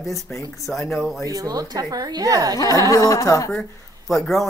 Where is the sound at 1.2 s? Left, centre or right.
Right.